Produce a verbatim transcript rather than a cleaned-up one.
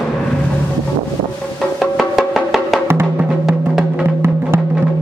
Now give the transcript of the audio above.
(no speech)